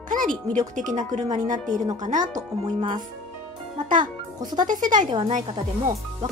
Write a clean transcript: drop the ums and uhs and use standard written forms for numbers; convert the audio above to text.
かなり魅力的な車になっているのかなと思います。また、子育て世代ではない方でも